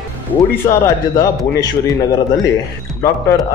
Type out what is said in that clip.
ಒಡಿಶಾ ರಾಜ್ಯದ ಭುವನೇಶ್ವರಿ ನಗರದಲ್ಲಿ ಡಾಕ್ಟರ್.